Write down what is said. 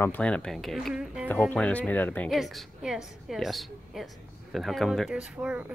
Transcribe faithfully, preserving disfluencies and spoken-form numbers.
On Planet Pancake. Mm-hmm, The whole planet is made out of pancakes. Yes, yes, yes. Yes. Yes. Then how come there? There's four.